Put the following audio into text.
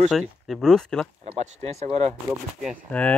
Aí, de Brusque lá. Era batistense, agora virou brusquense. É.